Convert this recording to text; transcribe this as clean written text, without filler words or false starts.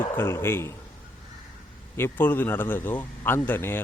கொள்கை எப்பொழுது நடந்ததோ அந்த நேரம்.